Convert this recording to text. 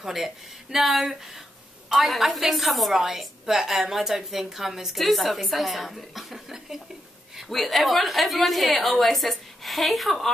On it. No, I think I'm alright, but I don't think I'm as good as I think I am. Everyone here always says, "Hey, how